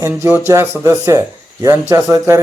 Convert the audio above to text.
NGOच्या सदस्य यांच्या सहकार्य.